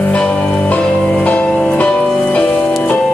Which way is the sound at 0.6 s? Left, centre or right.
Left.